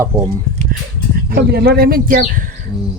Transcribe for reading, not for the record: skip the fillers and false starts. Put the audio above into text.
ผม ทะเบียนรถแอดมินเจี๊ยบ อืม